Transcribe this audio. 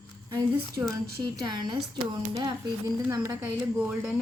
ഇത് സ്റ്റോൺ ഷീറ്റാണ്, സ്റ്റോണിന്റെ. അപ്പോൾ ഇതിന്റെ നമ്മുടെ കയ്യിൽ ഗോൾഡൻ.